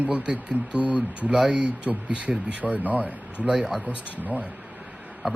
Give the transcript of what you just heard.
বলতে কিন্তু জুলাই 24-এর বিষয় নয়, জুলাই আগস্ট নয়।